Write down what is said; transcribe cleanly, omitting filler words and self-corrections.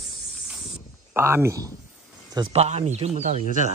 8米，这是8米这么大的牛在哪？